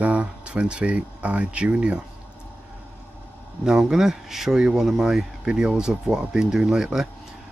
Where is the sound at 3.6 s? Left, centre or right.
Centre.